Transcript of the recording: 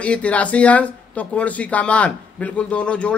ई 83 अंश, तो कोण सी का मान बिल्कुल दोनों जोड़।